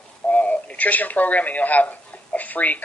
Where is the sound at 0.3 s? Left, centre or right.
Left.